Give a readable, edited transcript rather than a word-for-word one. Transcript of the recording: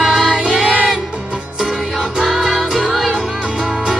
Crying to your mama.